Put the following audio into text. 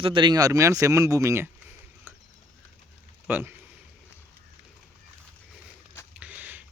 தெரியுங்க, அருமையான செம்மண் பூமிங்க. பாருங்க.